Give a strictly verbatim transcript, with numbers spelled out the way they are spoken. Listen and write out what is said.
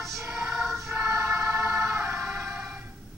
Children.